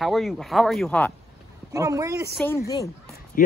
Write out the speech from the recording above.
How are you hot? Dude, I'm wearing the same thing.